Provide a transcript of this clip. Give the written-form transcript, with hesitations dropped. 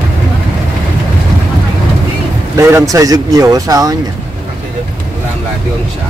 Đây đang xây dựng nhiều hay sao anh nhỉ? Xây dựng làm lại đường xá.